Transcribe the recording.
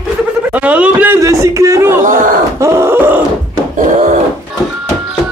Alo bre, gde si krenuo?